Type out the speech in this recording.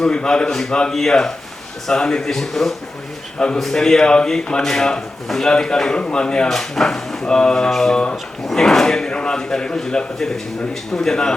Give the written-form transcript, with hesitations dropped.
ವಿಭಾಗದ ವಿಭಾಗೀಯ ಸಹ ನಿರ್ದೇಶಕರು ಹಾಗೂ ಸ್ಥಳೀಯವಾಗಿ ಮಾನ್ಯ ಜಿಲ್ಲಾಧಿಕಾರಿಗಳು, ಮಾನ್ಯ ಮುಖ್ಯ ಕಾರ್ಯನಿರ್ವಹಣಾಧಿಕಾರಿಗಳು, ಜಿಲ್ಲಾ ಪಂಚಾಯತ್ ದಕ್ಷಿಣ ಕನ್ನಡ, ಇಷ್ಟು ಜನ.